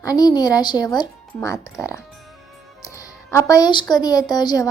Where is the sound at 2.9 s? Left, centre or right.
Centre.